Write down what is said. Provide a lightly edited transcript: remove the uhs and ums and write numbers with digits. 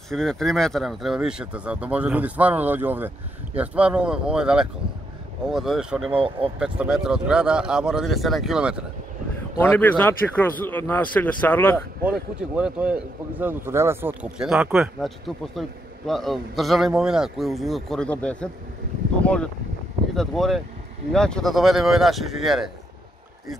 Širine 3 metra, ne treba više, da može ljudi stvarno da dođu ovde. Jer stvarno ovo je daleko. Ovo dođeš, on ima 500 metara od grada, a mora da ide 7 km. Oni bi znači kroz naselje Sarlak. Da, one kuće gore, to je zbog izlazu tunela su otkupljene. Tako je. Znači tu postoji državna imovina koja je uz koridor 10. Tu može i da gore i ja ću da dovedem ove naše inženjere. Iz